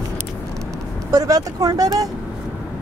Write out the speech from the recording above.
What about the corn, baby?